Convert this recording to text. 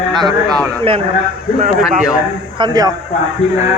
มากับพี่เปาเหรอ แม่นครับมากับพี่ คันเดียว คันเดียว ฝากทีมงาน